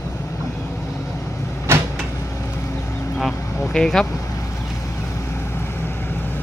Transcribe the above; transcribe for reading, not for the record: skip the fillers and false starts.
โอเคครับ